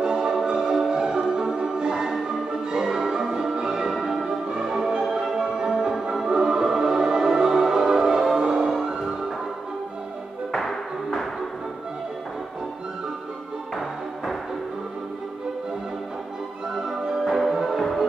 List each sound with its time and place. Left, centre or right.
0.0 s music: right
10.5 s music: centre
17.3 s music: centre